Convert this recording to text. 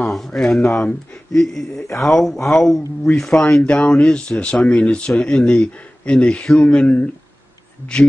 And how refined down is this? I mean, it's in the human